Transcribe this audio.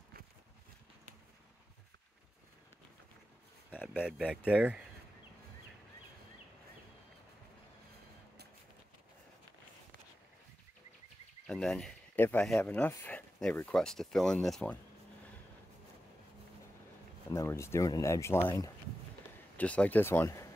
That bed back there. And then if I have enough, they request to fill in this one. And then we're just doing an edge line, just like this one.